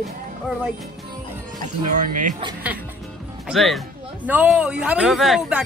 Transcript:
Or like, She's ignoring me. Zane. No, you have a throw it back.